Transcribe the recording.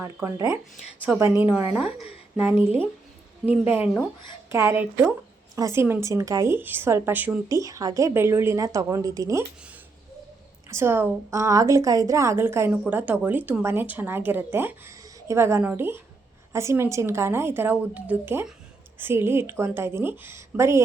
ಮಾಡಿಕೊಂಡ್ರೆ. ಸೊ ಬನ್ನಿ ನೋಡೋಣ. ನಾನಿಲ್ಲಿ ನಿಂಬೆಹಣ್ಣು, ಕ್ಯಾರೆಟು, ಹಸಿಮೆಣಸಿನ್ಕಾಯಿ, ಸ್ವಲ್ಪ ಶುಂಠಿ ಹಾಗೆ ಬೆಳ್ಳುಳ್ಳಿನ ತೊಗೊಂಡಿದ್ದೀನಿ. ಸೊ ಹಾಗಲಕಾಯಿ ಇದ್ದರೆ ಹಾಗಲಕಾಯಿನೂ ಕೂಡ ತೊಗೊಳ್ಳಿ, ತುಂಬಾ ಚೆನ್ನಾಗಿರುತ್ತೆ. ಇವಾಗ ನೋಡಿ, ಹಸಿಮೆಣಸಿನ್ಕಾಯಿನ ಈ ಥರ ಉದ್ದುದ್ದಕ್ಕೆ ಸೀಳಿ ಇಟ್ಕೊತಾ ಇದ್ದೀನಿ. ಬರೀ.